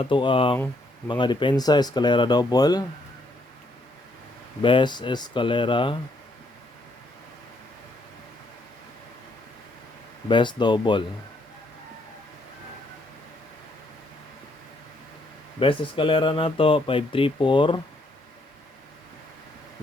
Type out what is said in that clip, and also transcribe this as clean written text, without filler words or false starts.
Ato ang mga depensa, eskalera double, best eskalera, best double. Best eskalera na to 534.